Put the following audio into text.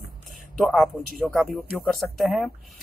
तो आप उन चीज़ों का भी उपयोग कर सकते हैं।